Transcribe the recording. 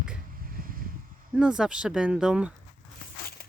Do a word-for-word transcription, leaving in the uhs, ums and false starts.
No zawsze będą.